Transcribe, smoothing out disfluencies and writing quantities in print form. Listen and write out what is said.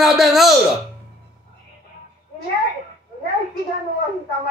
Aldenora? Não chegando hoje então.